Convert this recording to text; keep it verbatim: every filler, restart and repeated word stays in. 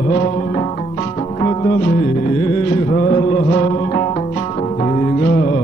Ka dameeraalahaw.